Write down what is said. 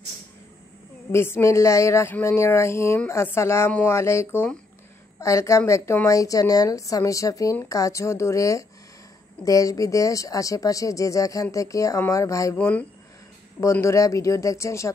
বিসমিল্লাহির রহমানির রহিম। আসসালামু আলাইকুম। Welcome back to my channel Sami Shafin. কাছ দূরে, দেশ বিদেশ, আশেপাশে যে যেখান থেকে আমার ভাই বোন বন্ধুরা ভিডিও দেখছেন।